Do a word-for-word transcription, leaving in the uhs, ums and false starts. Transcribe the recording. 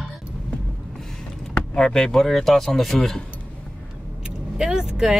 All right, babe, what are your thoughts on the food? It was good.